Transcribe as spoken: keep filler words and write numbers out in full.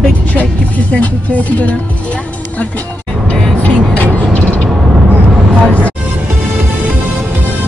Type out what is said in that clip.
Big check you presented to Edinburgh. Yeah. I've got pink.